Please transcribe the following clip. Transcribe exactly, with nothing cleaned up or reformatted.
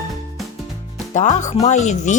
Птах має.